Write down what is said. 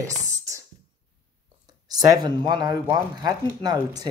7101 hadn't noticed.